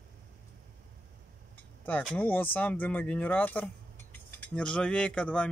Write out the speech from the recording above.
Так, ну вот сам дымогенератор. Нержавейка 2